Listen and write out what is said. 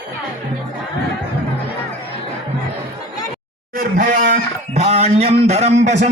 భవ ధాన్యం ధరం పశుం.